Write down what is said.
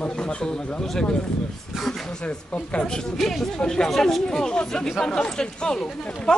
Duże gratulacje. Proszę spotkać. W przedszkolu. Zrobi pan to w przedszkolu.